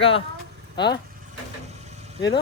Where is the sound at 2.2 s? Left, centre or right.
Centre.